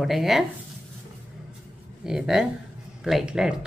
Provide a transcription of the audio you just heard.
இதை பிளேட்டில் எடுத்து.